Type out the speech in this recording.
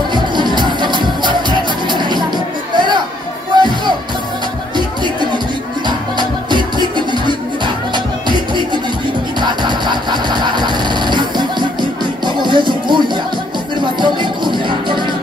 Como de su cuña, confirmación de cuña.